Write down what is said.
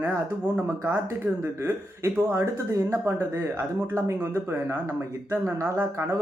அதுவும் நம்ம கார்த்திக் இருந்துட்டு இப்போ அடுத்தது என்ன பண்றது? அது மட்டும் இல்லாம இங்க வந்து பார்த்தீங்கன்னா, நம்ம இத்தன நாளா கனவு